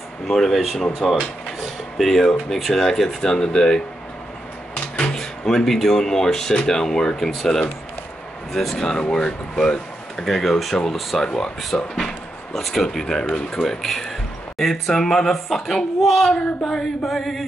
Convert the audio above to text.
Motivational talk video. Make sure that gets done today. I'm going to be doing more sit-down work instead of this kind of work, but I got to go shovel the sidewalk, so let's go do that really quick. It's a motherfucking water, baby.